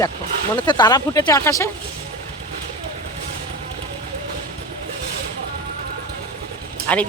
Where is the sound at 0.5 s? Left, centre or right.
Centre.